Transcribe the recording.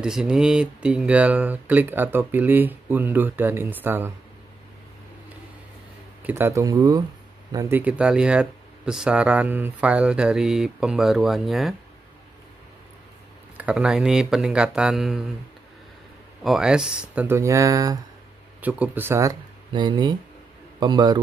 Di sini tinggal klik atau pilih unduh dan install. Kita tunggu, nanti kita lihat besaran file dari pembaruannya. Karena ini peningkatan OS tentunya cukup besar. Nah, ini pembaruan.